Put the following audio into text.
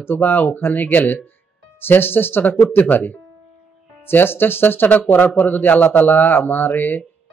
বা ওখানে গেলে শেষ চেষ্টাটা করতে পারি। শেষ চেষ্টাটা করার পরে যদি আল্লাহ তাআলা আমারে